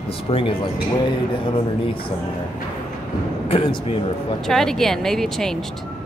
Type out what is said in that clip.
The spring is like way down underneath somewhere. It's being reflected. Try it again. Maybe it changed.